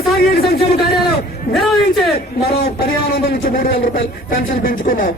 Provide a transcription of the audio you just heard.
సాంఘిక సంక్షేమ కార్యాలయం నిర్వహించి మనం 1500 నుంచి 3000 రూపాయలు పెన్షన్ పెంచుకున్నాం.